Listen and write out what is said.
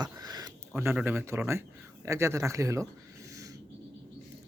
অন্যান্য ডিমের তুলনায়। এক জায়গাতে রাখলে হলো।